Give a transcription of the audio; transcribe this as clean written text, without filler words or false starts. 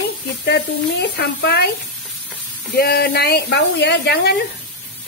Kita tumis sampai dia naik bau ya. Jangan.